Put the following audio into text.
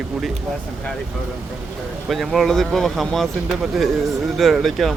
കൂടി. ഇപ്പം നമ്മളുള്ളത് ഇപ്പോൾ ഹമാസിന്റെ മറ്റേ ഇതിന്റെ ഇടയ്ക്കാണ്.